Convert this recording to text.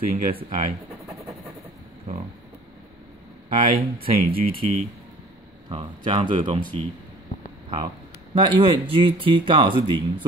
这应该是 I，哦，I 乘以 GT，好，加上这个东西，好，那因为 GT 刚好是0，所